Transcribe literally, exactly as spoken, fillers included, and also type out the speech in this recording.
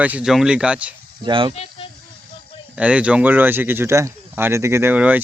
রয়েছে জঙ্গলি গাছ, যা হোক, এদিকে জঙ্গল রয়েছে কিছুটা, আর এদিকে রয়েছে।